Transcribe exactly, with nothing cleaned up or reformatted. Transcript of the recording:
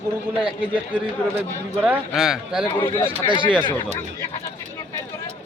গরুগুলো এক কেজি এক কেজি করে বিক্রি করা, হ্যাঁ। তাহলে গরুগুলো সাতাশি আছে ওজন।